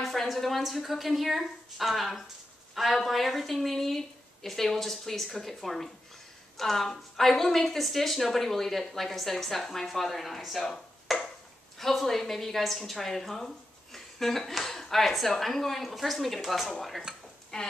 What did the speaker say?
Friends are the ones who cook in here. I'll buy everything they need if they will just please cook it for me. I will make this dish. Nobody will eat it, like I said, except my father and I. So hopefully maybe you guys can try it at home. All right, so I'm going, well, first let me get a glass of water.